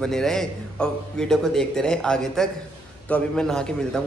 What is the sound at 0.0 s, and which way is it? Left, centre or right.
A man's voice, centre.